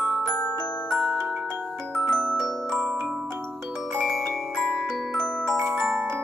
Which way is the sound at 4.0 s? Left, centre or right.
Centre.